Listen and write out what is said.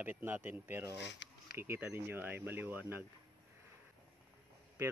Lapit natin pero kikita ninyo ay maliwanag. Pero